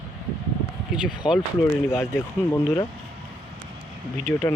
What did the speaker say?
কিছু ফল ফ্লোরিন গাছ দেখুন বন্ধুরা, ভিডিওটা।